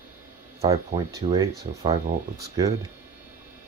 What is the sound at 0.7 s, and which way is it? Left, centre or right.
Speech, centre.